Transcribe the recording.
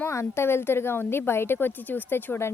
అంత వెలుతురుగా ఉంది. బయటకు వచ్చి చూస్తే చూడండి.